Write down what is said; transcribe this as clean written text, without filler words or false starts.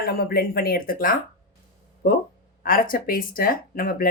நம்ம பிளெண்ட் பண்ணி எடுத்துக்கலாம். இப்போது அரைச்ச பேஸ்ட்டை நம்ம